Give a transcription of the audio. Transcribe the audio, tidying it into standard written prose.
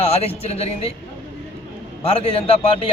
ఆదేశించడం జరిగింది. భారతీయ జనతా పార్టీ.